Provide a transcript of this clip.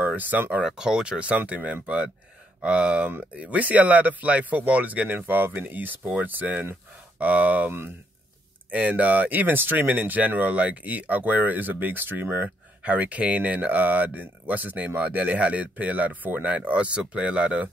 Or a coach or something, man. But we see a lot of like footballers getting involved in esports and even streaming in general. Like Aguero is a big streamer. Harry Kane and what's his name? Dele Alli play a lot of Fortnite. Also play a lot of.